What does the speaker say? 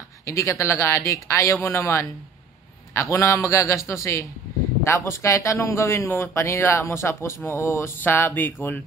Hindi ka talaga adik. Ayaw mo naman. Ako na nga magagastos eh. Tapos kahit anong gawin mo, panira mo sa post mo o sa Bicol,